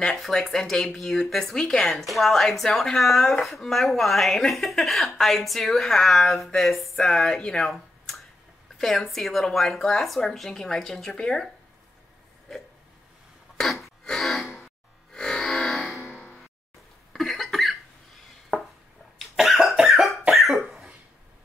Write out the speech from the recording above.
Netflix and debuted this weekend. While I don't have my wine, I do have this, you know, fancy little wine glass where I'm drinking my ginger beer.